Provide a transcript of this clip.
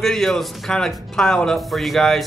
Videos kind of piled up for you guys.